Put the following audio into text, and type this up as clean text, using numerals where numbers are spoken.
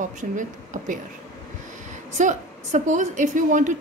Option will appear. So suppose if you want to